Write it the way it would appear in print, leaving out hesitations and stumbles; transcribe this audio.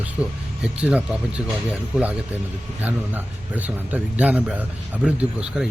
ಹೆಚ್ಚಿನ ಪ್ರಾಪಂಚಿಕವಾಗಿ ಅನುಕೂಲ ಆಗುತ್ತೆ ಅನ್ನೋದಕ್ಕೆ ಜ್ಞಾನವನ್ನು ಬೆಳೆಸೋಣ ಅಂತ ವಿಜ್ಞಾನ ಅಭಿವೃದ್ಧಿಗೋಸ್ಕರ.